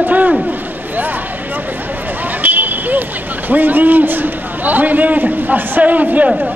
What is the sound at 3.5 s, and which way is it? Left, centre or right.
A man's voice, right.